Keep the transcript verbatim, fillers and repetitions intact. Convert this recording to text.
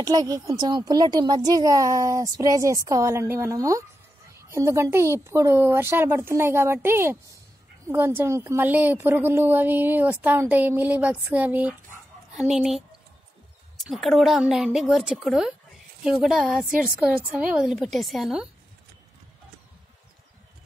చెట్లకి కొంచెం పుల్లటి మజ్జిగ స్ప్రే చేసుకోవాలండి మనము. ఎందుకంటే ఇప్పుడు వర్షాలు పడుతున్నాయి కాబట్టి కొంచెం మళ్ళీ పురుగులు అవి ఇవి వస్తూ ఉంటాయి, మిలీ బగ్స్ అవి అన్నీని. ఇక్కడ కూడా ఉన్నాయండి గోరుచిక్కుడు, ఇవి కూడా సీడ్స్ కోసమే వదిలిపెట్టేశాను.